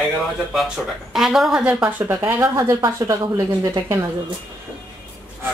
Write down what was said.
11,500 টাকা। 11,500 টাকা। 11,500 টাকা হলে কিন্তু এটা কেনা যাবে।